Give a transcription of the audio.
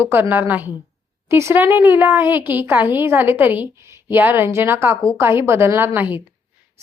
करणार नाही. तिसऱ्याने लिहिलं आहे की काहीही झाले तरी या रंजना काकू काही बदलणार नाहीत.